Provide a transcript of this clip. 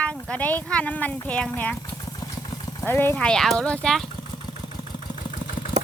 างก็ได้ค่าน้ำมันแพงเนี่ย ก็เลยไถเอาโลดซะ